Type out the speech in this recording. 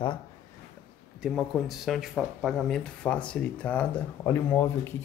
Tá? Tem uma condição de pagamento facilitada. Olha o móvel aqui.